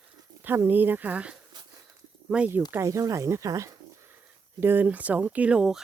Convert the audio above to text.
ถ้ำนี้นะคะ ไม่อยู่ไกลเท่าไหร่นะคะ เดิน2 กิโล